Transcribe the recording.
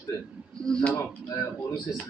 Tamam. Onun sesi.